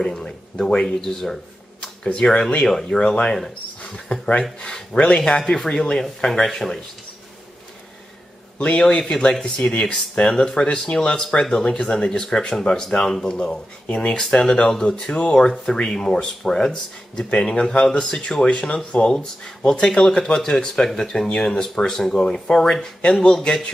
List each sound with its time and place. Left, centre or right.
0.0 s speech: centre
1.0 s a sound: centre
2.1 s speech: left
2.6 s speech: centre
8.5 s a man's voice: left
8.8 s speech: left
13.8 s speech: left
14.3 s speech: centre
20.3 s speech: centre